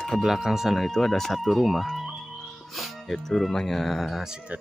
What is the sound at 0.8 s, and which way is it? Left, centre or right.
Speech, centre.